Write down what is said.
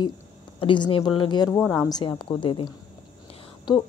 Reasonable लगे और वो आराम से आपको दे दें। तो।